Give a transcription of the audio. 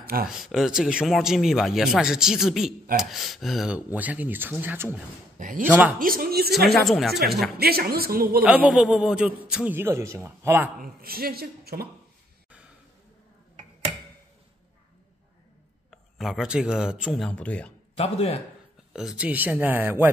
哎，这个熊猫金币吧，也算是机制币。哎，我先给你称一下重量。哎，你行吧？你称，你称一下重量，称一下，连箱子称都我都。啊，不，就称一个就行了，好吧？嗯，行，称吧。老哥，这个重量不对啊。咋不对？这现在外。